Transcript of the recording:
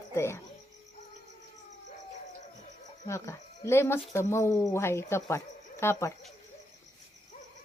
या हो का, लय मस्त मऊ आहे कापड.